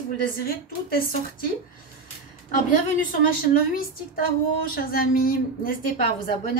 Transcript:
Vous le désirez, tout est sorti. Alors, bienvenue sur ma chaîne Love Mystic Tarot, chers amis. N'hésitez pas à vous abonner.